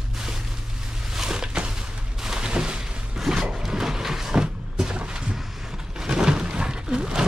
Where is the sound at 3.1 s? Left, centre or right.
Centre.